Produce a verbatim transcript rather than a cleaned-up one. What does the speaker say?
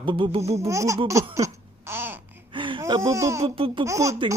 ปุ๊บปุ๊บปุ๊บปุ๊บปุ๊บปุ๊บปุ๊บปุ๊บปุ๊บปุ๊บปุ๊บปุ๊บถึง